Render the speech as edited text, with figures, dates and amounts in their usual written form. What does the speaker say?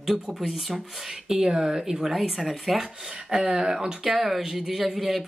Deux propositions et voilà, et ça va le faire. En tout cas, j'ai déjà vu les réponses.